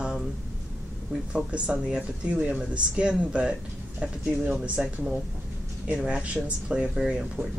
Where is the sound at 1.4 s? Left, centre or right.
Centre.